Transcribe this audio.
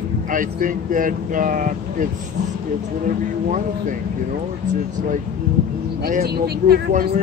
I think that it's whatever you want to think, you know. It's like I have no proof one way.